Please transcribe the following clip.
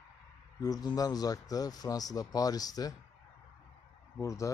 Yurdundan uzakta, Fransa'da, Paris'te burada.